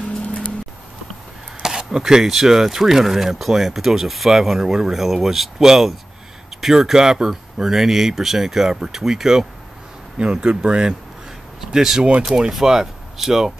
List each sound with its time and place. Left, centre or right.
0.2 s music: left
1.6 s a sound: centre
2.2 s speech: centre
10.1 s speech: right
11.6 s speech: centre
12.3 s speech: right
12.6 s speech: centre